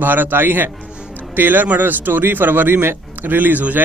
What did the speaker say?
भारत आई हैं। Taylor murder story फरवरी में release हो जाएगी।